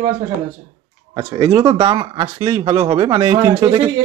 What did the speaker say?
Special আছে। আচ্ছা, এগুলো তো দাম আসলেই ভালো হবে, মানে এই 300 থেকে।